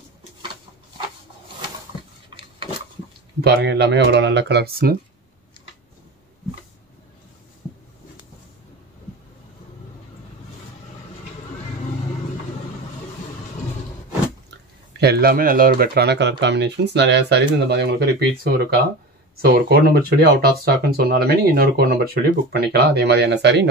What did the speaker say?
பாருங்க, எல்லாமே அவ்வளோ நல்ல கலர்ஸ்னு. எல்லாமே நல்ல ஒரு பெட்டரான கலர் காம்பினேஷன்ஸ். நிறைய சாரீஸ் இந்த மாதிரி உங்களுக்கு ரிப்பீட்ஸும் இருக்கலாம். ஸோ ஒரு கோட் நம்பர் சொல்லி அவுட் ஆஃப் ஸ்டாக்னு சொன்னாலுமே நீங்கள் இன்னொரு கோட் நம்பர் சொல்லி புக் பண்ணிக்கலாம். அதே மாதிரி என்ன சாரி.